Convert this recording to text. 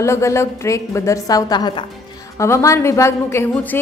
અલગ અલગ ટ્રેક દર્શાવતા હતા. હવામાન વિભાગનું કહેવું છે.